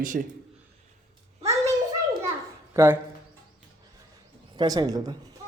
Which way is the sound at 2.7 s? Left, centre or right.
Centre.